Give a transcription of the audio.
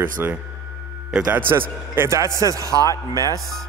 Seriously. If that says hot mess.